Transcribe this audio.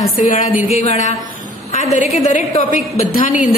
હસ્તવાળા, દીર્ઘઈવાળા, આ દરેકે દરેક ટોપિક બધાની અંદર.